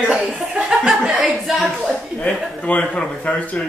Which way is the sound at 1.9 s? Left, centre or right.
Centre.